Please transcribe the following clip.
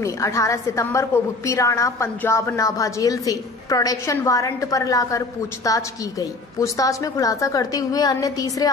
18 सितंबर को भुप्पी राणा पंजाब नाभा जेल से production warrant पर लाकर पूछताछ की गई। पूछताछ में खुलासा करते हुए अन्य तीसरे